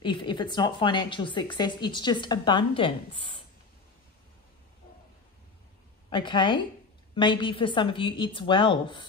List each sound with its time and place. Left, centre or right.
0.0 s a woman's voice: centre
6.0 s a woman's voice: centre